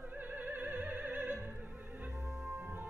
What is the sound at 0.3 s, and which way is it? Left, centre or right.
Opera, right.